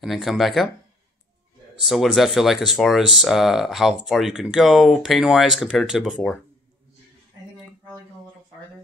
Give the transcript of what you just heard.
And then come back up. So what does that feel like as far as how far you can go pain-wise compared to before? I think I could probably go a little farther.